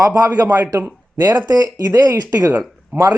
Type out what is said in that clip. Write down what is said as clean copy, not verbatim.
സ്വാഭാവികമായിട്ടും നേരത്തെ ഇതേ ഇഷ്ടികകൾ